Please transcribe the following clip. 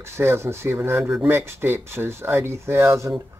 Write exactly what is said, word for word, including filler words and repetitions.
six thousand seven hundred, max steps is eighty thousand.